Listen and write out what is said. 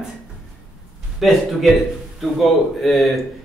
Best to go.